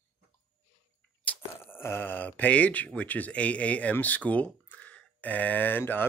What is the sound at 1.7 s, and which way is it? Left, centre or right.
Speech, left.